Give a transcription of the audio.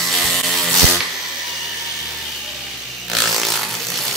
(no speech)